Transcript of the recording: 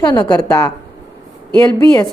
न करता LBS.